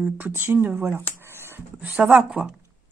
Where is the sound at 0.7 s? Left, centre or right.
Right.